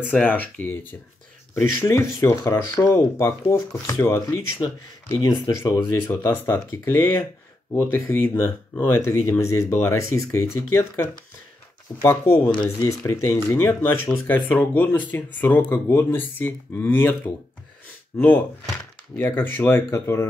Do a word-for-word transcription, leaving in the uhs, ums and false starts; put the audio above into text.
ЦАшки эти. Пришли, все хорошо, упаковка, все отлично. Единственное, что вот здесь вот остатки клея, вот их видно. Но это, видимо, здесь была российская этикетка. Упаковано, здесь претензий нет. Начал искать срок годности. Срока годности нету. Но я как человек, который